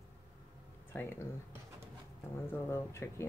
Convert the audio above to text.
Tighten. That one's a little tricky.